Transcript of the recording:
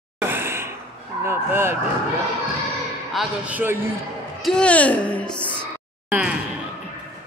Not bad, baby. I gonna show you this.